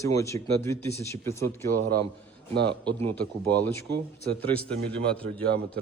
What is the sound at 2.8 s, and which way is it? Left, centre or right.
Speech, right.